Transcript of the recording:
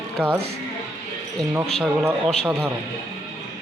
কাজ, এই নকশাগুলো অসাধারণ।